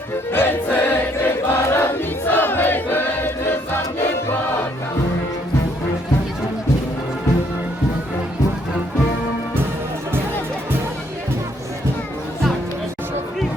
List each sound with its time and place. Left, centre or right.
0.3 s choir: left